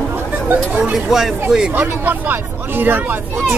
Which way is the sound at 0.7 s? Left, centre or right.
Centre.